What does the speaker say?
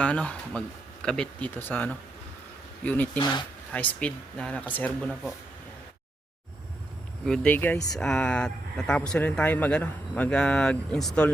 Magkabit dito sa unit ni ma'am, high speed na nakaservo na po. Good day guys, at natapos na rin tayo mag install.